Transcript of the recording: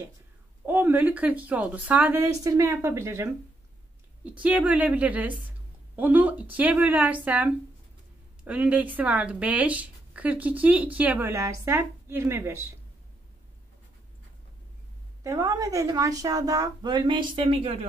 10 bölü 42 oldu. Sadeleştirme yapabilirim. 2'ye bölebiliriz. 10'u 2'ye bölersem önünde eksi vardı 5. 42'yi 2'ye bölersem 21. Devam edelim. Aşağıda bölme işlemi görüyoruz.